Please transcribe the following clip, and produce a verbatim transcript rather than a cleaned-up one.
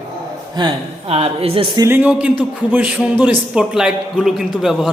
হ্যাঁ, আর এই যে সিলিংও কিন্তু খুবই সুন্দর স্পট লাইটগুলো কিন্তু ব্যবহার।